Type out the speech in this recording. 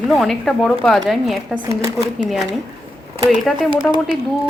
এগুলো অনেকটা বড় পাওয়া যায়, আমি একটা সিঙ্গেল করে কিনে আনি। তো এটাতে মোটামুটি দু